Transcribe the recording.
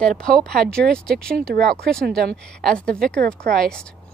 That a pope had jurisdiction throughout Christendom as the vicar of Christ.